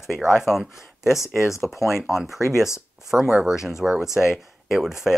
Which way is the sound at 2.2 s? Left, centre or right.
Centre.